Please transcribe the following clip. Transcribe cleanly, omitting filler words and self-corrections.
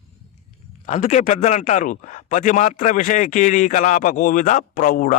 అందుకే పెద్దలు అంటారు, పతిమాత్ర విషయ కేళీ కలాప కోవిద ప్రౌఢ.